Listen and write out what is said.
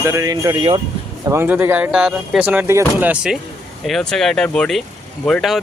ভিতরের ইন্টেরিয়র। এবং যদি গাড়িটার পেছনের দিকে চলে আসি, এই হচ্ছে গাড়িটার বডিটা।